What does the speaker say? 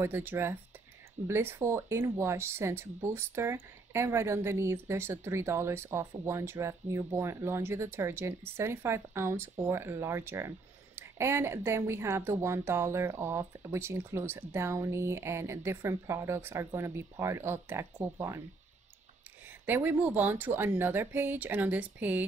The Dreft Blissful In-Wash Scent Booster, and right underneath there's a $3 off one Dreft newborn laundry detergent, 75 ounce or larger. And then we have the $1 off, which includes Downy, and different products are going to be part of that coupon. Then we move on to another page, and on this page